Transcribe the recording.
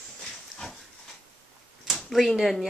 Lean in.